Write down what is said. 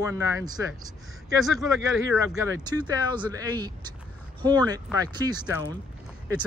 196. Guys, look what I got here. I've got a 2008 Hornet by Keystone. It's